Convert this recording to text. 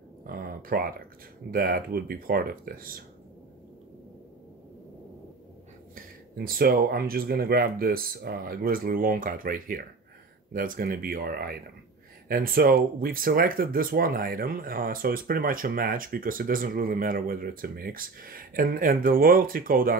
product that would be part of this. And so I'm just gonna grab this Grizzly Longcut right here. That's gonna be our item. And so we've selected this one item, so it's pretty much a match because it doesn't really matter whether it's a mix. And the loyalty code